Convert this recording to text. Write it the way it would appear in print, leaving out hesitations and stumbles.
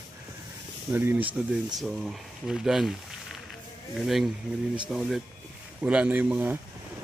Nalinis na din. So, we're done. Galing, malinis na ulit. Wala na yung mga